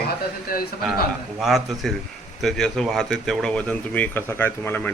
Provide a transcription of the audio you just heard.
वाहत असेल त्या हिशोबाने बांधा. वाहत असेल तर जसं वाहत आहे तेवढं वजन तुम्ही कसं काय तुम्हाला.